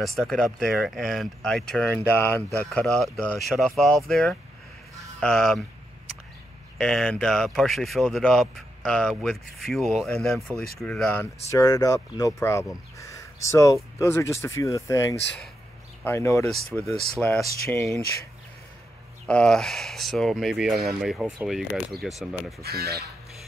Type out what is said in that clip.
I stuck it up there and I turned on the shutoff valve there, and partially filled it up with fuel and then fully screwed it on. Started up, no problem. So those are just a few of the things I noticed with this last change. So maybe, I don't know, maybe hopefully you guys will get some benefit from that.